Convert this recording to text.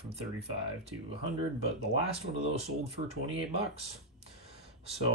From 35 to 100, but the last one of those sold for 28 bucks. So.